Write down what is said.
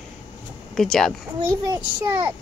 Good job. Leave it shut.